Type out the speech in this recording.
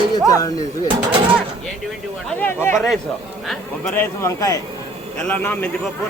కొబ్బరి రైస్, వంకాయ, తెల్లన్నం, మెంతిపప్పు.